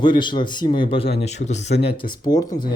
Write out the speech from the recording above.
Вирішила всі мої бажання щодо заняття спортом.